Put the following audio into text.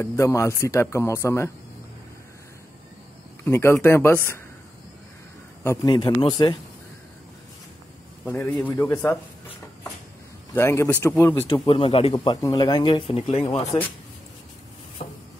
एकदम आलसी टाइप का मौसम है। निकलते हैं बस अपनी धन्नों से। बने रहिए वीडियो के साथ। जाएंगे बिष्टुपुर, बिष्टुपुर में गाड़ी को पार्किंग में लगाएंगे, फिर निकलेंगे वहां से।